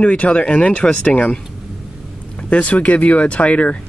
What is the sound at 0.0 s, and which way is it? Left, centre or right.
Speech, left.